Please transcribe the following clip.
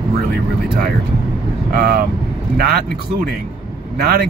Really, really tired. Not including